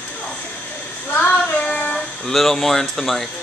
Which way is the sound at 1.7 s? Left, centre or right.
Left.